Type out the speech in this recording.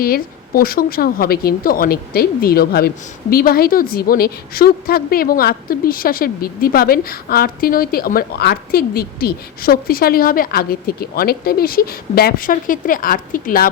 প্রশংসাও হবে কিন্তু অনেকটাই দৃঢ়ভাবে। বিবাহিত জীবনে সুখ থাকবে এবং আত্মবিশ্বাসের বৃদ্ধি পাবেন। অর্থনৈতিক মানে আর্থিক দিকটি শক্তিশালী হবে আগের থেকে অনেকটা বেশি। ব্যবসার ক্ষেত্রে আর্থিক লাভ।